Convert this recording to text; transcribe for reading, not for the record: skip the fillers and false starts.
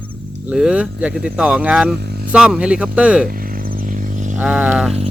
หรืออยากจะติดต่องานซ่อมเฮลิคอปเตอร์